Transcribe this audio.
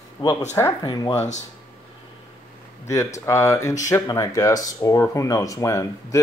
What was happening was that in shipment, I guess, or who knows when,